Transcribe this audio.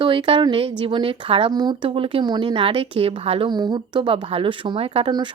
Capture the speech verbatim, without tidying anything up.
তো এই কারণে জীবনের খারাপ মুহূর্তগুলোকে মনে না রেখে ভালো মুহূর্ত বা ভালো সময় কাটানো।